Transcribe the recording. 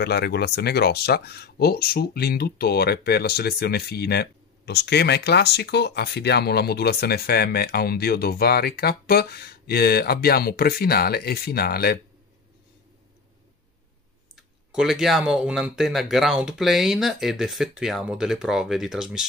Per la regolazione grossa o sull'induttore per la selezione fine. Lo schema è classico, affidiamo la modulazione FM a un diodo varicap, abbiamo prefinale e finale. Colleghiamo un'antenna ground plane ed effettuiamo delle prove di trasmissione.